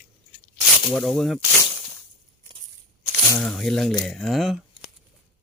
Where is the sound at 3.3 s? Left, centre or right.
Centre.